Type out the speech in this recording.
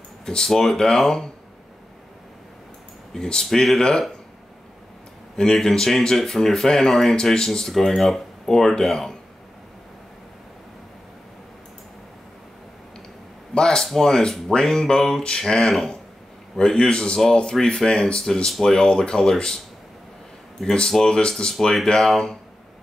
You can slow it down, you can speed it up, and you can change it from your fan orientations to going up or down. Last one is Rainbow Channel, where it uses all three fans to display all the colors. You can slow this display down.